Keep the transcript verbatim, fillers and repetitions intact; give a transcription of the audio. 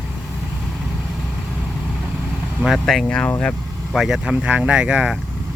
มาแต่งเอาครับ กว่าจะทำทางได้ก็